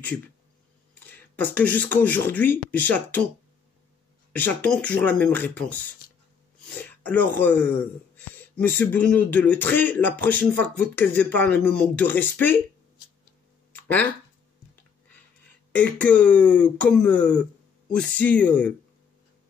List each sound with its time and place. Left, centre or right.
0.9 s speech: centre
4.3 s speech: centre
6.8 s throat clearing: centre
7.3 s speech: centre
15.7 s speech: centre